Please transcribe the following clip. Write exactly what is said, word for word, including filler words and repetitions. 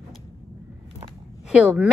He'll